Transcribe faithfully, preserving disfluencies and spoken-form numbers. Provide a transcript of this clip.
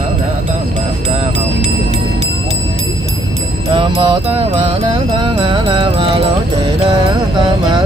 Ra tam bạc ra hồng. Nam mô Ta Bà Đăng Thang A La Bà Lô Trì Đa Tam.